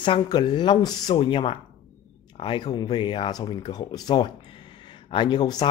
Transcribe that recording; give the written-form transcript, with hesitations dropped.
Sang cửa long rồi anh em ạ. Ai không về cho mình cửa hộ rồi. Nhưng không sao.